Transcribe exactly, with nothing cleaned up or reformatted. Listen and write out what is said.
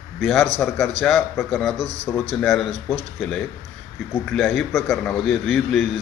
बिहार सरकारच्या प्रकरणातच सर्वोच्च न्यायालयाने स्पष्ट केलं आहे की कुठल्याही प्रकरणामध्ये री.